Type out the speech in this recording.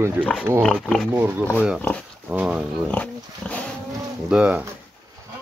Ой, ты морда моя. Ай, да. Да.